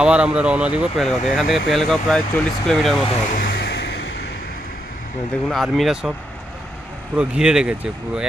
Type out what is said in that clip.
আবার আমরা রওনা দিব পেহেলগাঁও। এখান থেকে পেহেলগাঁও প্রায় 40 কিলোমিটার মতো হবে। দেখুন আর্মিরা সব পুরো ঘিরে রেখেছে, পুরো।